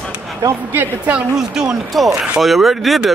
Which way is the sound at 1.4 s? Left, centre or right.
Centre.